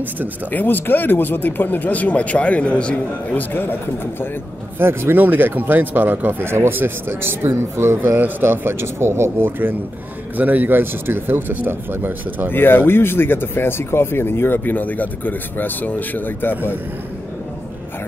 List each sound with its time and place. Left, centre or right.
0.5 s speech: left
3.3 s speech: left
4.7 s speech: right
10.3 s speech: right
12.4 s speech: left